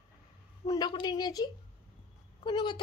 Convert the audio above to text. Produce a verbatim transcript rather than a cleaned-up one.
ମୁଣ୍ଡ କୁଣ୍ଡେଇନି ଆଜି, কোনো କଥା।